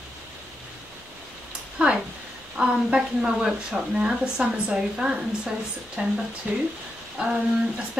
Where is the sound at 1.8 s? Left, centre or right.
Centre.